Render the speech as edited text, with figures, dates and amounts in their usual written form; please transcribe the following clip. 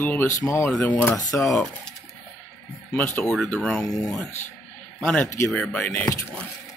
A little bit smaller than what I thought. Must have ordered the wrong ones. Might have to give everybody an extra one.